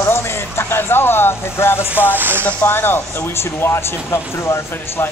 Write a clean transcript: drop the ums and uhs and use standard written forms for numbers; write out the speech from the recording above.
Hiromi Takazawa can grab a spot in the final. So we should watch him come through our finish line.